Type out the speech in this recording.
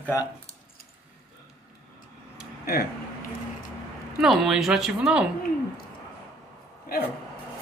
É. Não, não é enjoativo, não. É.